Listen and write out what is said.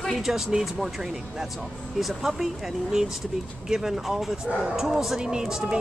He just needs more training, that's all. He's a puppy and he needs to be given all the tools that he needs to be